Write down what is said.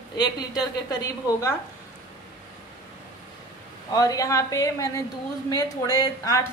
1 litre के करीब होगा। और यहाँ पे मैंने दूध में थोड़े 8